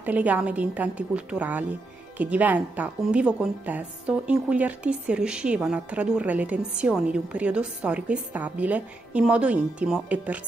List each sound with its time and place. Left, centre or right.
0.0 s a woman's voice: centre